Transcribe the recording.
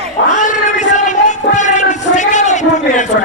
6 నిమిషాల 32 సెకండ్లు పూర్తి చేసుకున్నాయి.